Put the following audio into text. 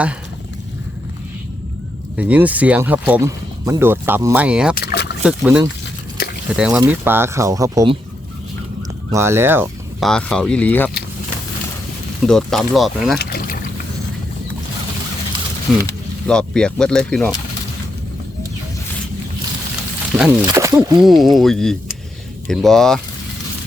ได้ยินเสียงครับผม มันโดดต่ำไม้ครับ ตึกมานึง แสดงว่ามีปลาเข่าครับผม มาแล้วปลาเข่าอีหลีครับ โดดตามรอบแล้วนะ รอบเปียกเบิดเลยพี่น้อง นั่นโอ้โหเห็นบ่